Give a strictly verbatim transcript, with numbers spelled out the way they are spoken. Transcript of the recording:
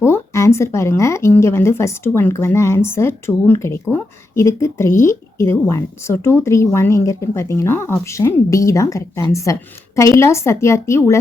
இப்போது ஆன்சர் பாருங்கள். இங்கே வந்து ஃபஸ்ட்டு ஒன்க்கு வந்து ஆன்சர் டூன்னு கிடைக்கும். இதுக்கு த்ரீ, இது one. So two three one எங்கே இருக்குன்னு பார்த்தீங்கன்னா ஆப்ஷன் டி தான் கரெக்ட் ஆன்சர். கைலாஷ் சத்யார்த்தி உலக.